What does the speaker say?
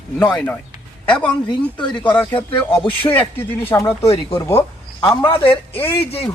9 9। এবং রিং তৈরি করার ক্ষেত্রে অবশ্যই একটি জিনিস আমরা তৈরি করব, আমাদের এই যে